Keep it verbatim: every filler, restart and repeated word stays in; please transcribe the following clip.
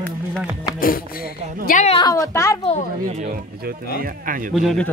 Ya me vas a botar, vos. Yo, yo tenía años.